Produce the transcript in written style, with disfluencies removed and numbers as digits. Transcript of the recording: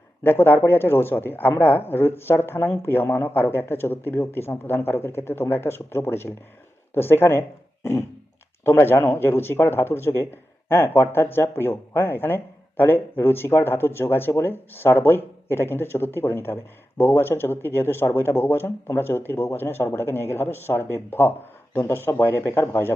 দেখো তারপরে আছে রোচতে। আমরা রুচ্চার্থানাং প্রিয়মান কারক একটা চতুর্থী বিভক্তি সম্প্রদান কারকের ক্ষেত্রে তোমরা একটা সূত্র পড়েছিলে, তো সেখানে তোমরা জানো যে রুচিকর ধাতুর যোগে, হ্যাঁ, কর্তার যা প্রিয়, হ্যাঁ, এখানে তাহলে রুচিকর ধাতুর যোগ আছে বলে সর্বই এটা কিন্তু চতুর্থী করে নিতে হবে। বহুবচন চতুর্থী, যেহেতু সর্বইটা বহুবচন, তোমরা চতুর্থীর বহুবচনে সর্বটাকে নিয়ে গেলে হবে সর্বেভ্য, দন্তস্ব বয়রে পেকার ভয়।